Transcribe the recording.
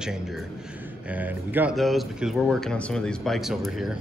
Changer. And we got those because we're working on some of these bikes over here.